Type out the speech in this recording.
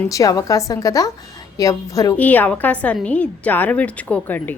మంచి అవకాశం కదా, ఎవ్వరు ఈ అవకాశాన్ని జారవిడ్చుకోకండి.